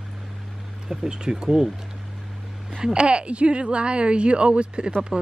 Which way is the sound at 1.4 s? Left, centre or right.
Centre.